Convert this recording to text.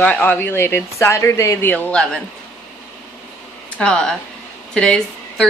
I ovulated Saturday the 11th. Today's